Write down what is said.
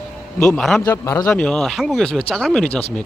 뭐 말하자면 한국에서 왜 짜장면 있지 않습니까?